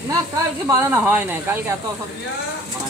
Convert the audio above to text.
না, কালকে বানানো হয় না, কালকে এত সব।